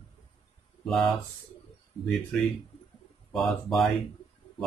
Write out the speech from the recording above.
plus V3 plus by.